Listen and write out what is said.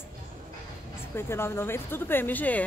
R$ 59,90. Tudo PMG?